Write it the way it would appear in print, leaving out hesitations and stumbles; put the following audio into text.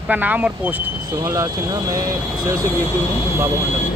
आपका नाम और पोस्ट? सोहन लाल सिन्हा, मैं सेल्स एग्जीक्यूटिव हूँ बाबा होंडा में।